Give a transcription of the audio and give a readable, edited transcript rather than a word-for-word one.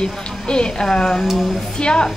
E sia